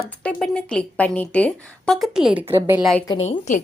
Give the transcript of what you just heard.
Subscribe பண்ண click பண்ணிட்டு பக்கத்தில் இருக்கிற பெல் ஐக்கனையும் கிளிக்.